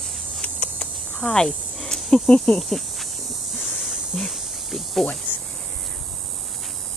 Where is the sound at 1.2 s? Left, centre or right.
Centre.